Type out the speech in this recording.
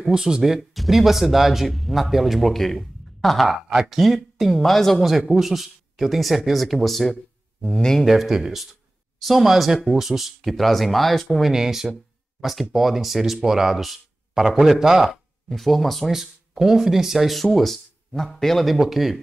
Recursos de privacidade na tela de bloqueio. Haha, aqui tem mais alguns recursos que eu tenho certeza que você nem deve ter visto. São mais recursos que trazem mais conveniência, mas que podem ser explorados para coletar informações confidenciais suas na tela de bloqueio.